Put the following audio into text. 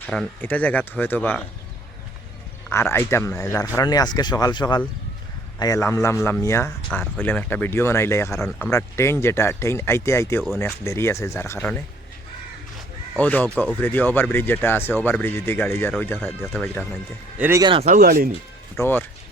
কারণ এটা জায়গাত হয়তো বা আর আইতাম না, যার কারণে আজকে সকাল সকাল আইয়া লামলাম লামিয়া আর হইলাম একটা ভিডিও বানাইলে, কারণ আমরা ট্রেন যেটা ট্রেন আইতে আইতে অনেক দেরি আছে, যার কারণে। ও দেখো উপরে দিয়ে ওভার ব্রিজ যেটা আছে, ওভার ব্রিজ দিয়ে গাড়ি যার ওই দেখতে পাই আপনার। এর এখানে আসাও গাড়ি নি। মোটর।